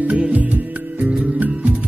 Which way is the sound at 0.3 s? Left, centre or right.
Right.